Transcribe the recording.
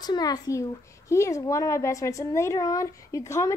To Matthew. He is one of my best friends. And later on, you comment.